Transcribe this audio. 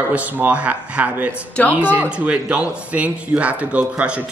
With small habits, ease into it. Don't think you have to go crush a